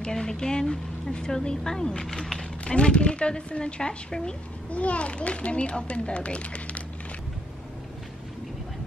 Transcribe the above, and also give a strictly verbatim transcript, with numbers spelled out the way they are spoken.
Get it again. That's totally fine. Ayman, can you throw this in the trash for me? Yeah, this Let me open the rake. Give me one.